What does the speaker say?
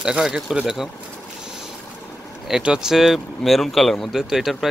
দেখো, এক এক করে দেখাও। এটা হচ্ছে মেরুন কালার মধ্যে, তো এটার প্রাইস।